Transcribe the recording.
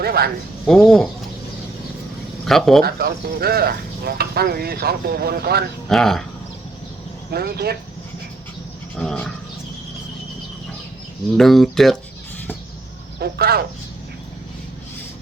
ได้บัน โอ้ ครับผม ตัดสองตัวเด้อ ฟังดี สองตัวบนก่อน 17 17 69